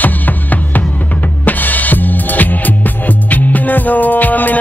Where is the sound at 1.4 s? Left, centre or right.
Left.